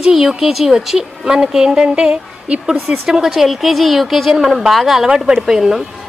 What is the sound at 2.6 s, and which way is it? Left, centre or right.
A woman's voice, centre.